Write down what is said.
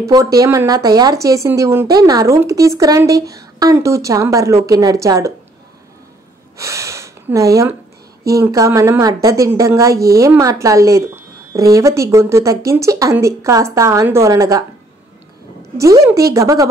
Report ఏమన్నా తయారు చేసింది ఉంటే నా రూమ్కి తీసుకురండి అంటూ ఛాంబర్లోకి నడిచాడు. నయం, ఇంకా మనం అడ్డదిడ్డంగా ఏం మాట్లాడలేదు, రేవతి గొంతు తగ్గించి అంది కాస్త ఆందోళనగా. జయంతి గబగబా.